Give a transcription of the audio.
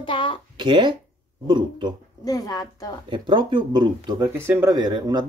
Che è brutto. Esatto. È proprio brutto perché sembra avere una